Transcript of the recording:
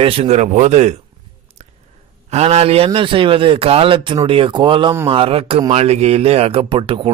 பேசுகிற போது, ஆனால் என்ன செய்வது, காலத்தினுடைய கோலம் அரக்கு மாளிகையிலே அகப்பட்டு.